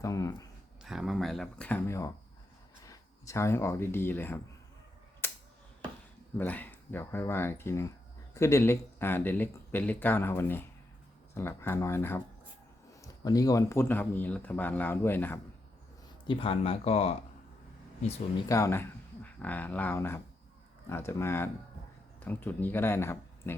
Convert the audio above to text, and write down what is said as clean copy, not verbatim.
ต้องหามาใหม่แล้วปากกาไม่ออก เช้ายังออกดีๆเลยครับ ไม่เป็นไรเดี๋ยวค่อยว่าอีกทีนึงคือเด่นเล็กเด่นเล็กเป็นเลข9นะครับวันนี้ สำหรับฮานอยนะครับ วันนี้ก็วันพุธนะครับ มีรัฐบาลลาวด้วยนะครับ ที่ผ่านมาก็ มี0มี9นะ ลาวนะครับ อาจจะมา ทั้งจุดนี้ก็ได้นะครับ